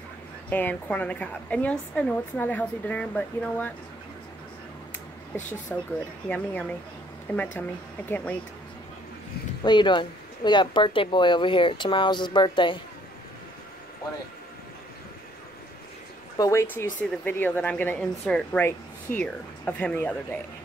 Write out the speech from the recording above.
and corn on the cob. And yes, I know it's not a healthy dinner, but you know what? It's just so good. Yummy, yummy. In my tummy. I can't wait. What are you doing? We got birthday boy over here. Tomorrow's his birthday. But wait till you see the video that I'm going to insert right here of him the other day.